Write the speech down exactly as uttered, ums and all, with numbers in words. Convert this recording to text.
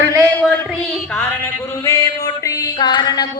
அருளே போற்றி. காரண குருவே போற்றி. காரண.